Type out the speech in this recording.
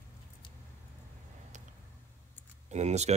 And then this guy